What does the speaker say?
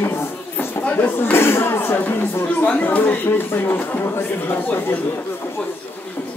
Боксом занимается один год, провел 6 боев, трех одержал победу.